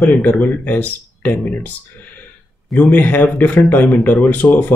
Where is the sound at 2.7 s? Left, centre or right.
Centre.